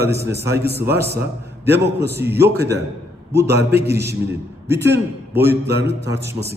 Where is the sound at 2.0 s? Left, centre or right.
Right.